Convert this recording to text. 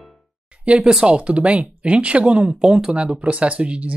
E aí, pessoal, tudo bem? A gente chegou num ponto, né, do processo de